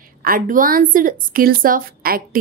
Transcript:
Advanced skills of acting.